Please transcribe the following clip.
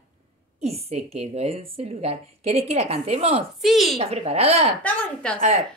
Y se quedó en su lugar. ¿Querés que la cantemos? Sí. ¿Estás preparada? Estamos listos. A ver.